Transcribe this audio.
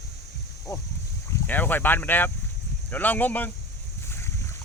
โอ้ แหบ่ค่อยบานมันได้ครับ เดี๋ยวลองงมมึง